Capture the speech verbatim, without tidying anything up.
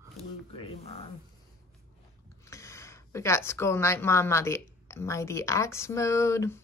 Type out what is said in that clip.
Blue Greymon. We got Skull Knightmon, Mighty, Mighty Axe Mode.